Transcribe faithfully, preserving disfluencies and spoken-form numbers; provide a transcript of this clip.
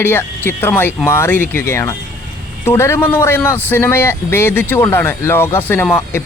നേടിയ ചിത്രമായി മാറിയിരിക്കുകയാണ്. തുടരുമെന്ന് പറയുന്ന സിനിമയെ ഭേദിച്ചുകൊണ്ടാണ് ലോക സിനിമ.